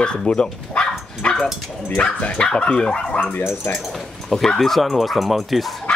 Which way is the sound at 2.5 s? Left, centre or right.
Left.